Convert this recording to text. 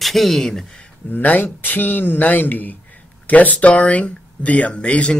1990, guest starring The Amazing